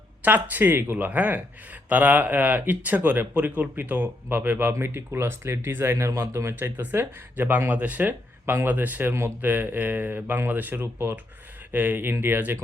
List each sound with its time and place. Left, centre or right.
0.2 s speech: right